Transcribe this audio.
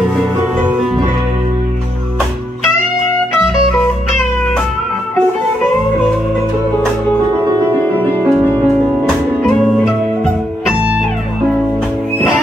(no speech)